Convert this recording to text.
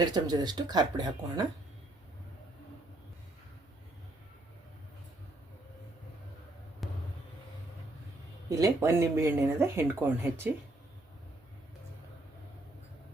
2 ಚಮಚದಷ್ಟು ಖಾರ ಪುಡಿ ಹಾಕೋಣ. ಇಲ್ಲಿ ಒಂದು ನಿಂಬೆ ಹಣ್ಣು ಏನದ ಹಿಂಡ್ಕೊಂಡು ಹೆಚ್ಚಿ.